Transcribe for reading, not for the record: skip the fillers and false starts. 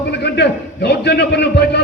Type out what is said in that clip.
కంటే దౌర్జన్య పనులు.